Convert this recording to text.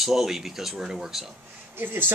Slowly, because we're in a work zone. If